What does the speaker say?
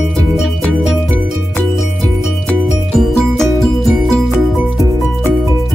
(no speech)